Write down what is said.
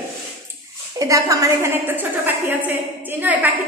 এ দেখো আমার এখানে একটা ছোট পাখি আছে, চিনো এই পাখি?